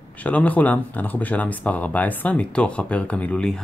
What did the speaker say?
שלום לכולם, אנחנו בשאלה מספר 14 מתוך הפרק המילולי.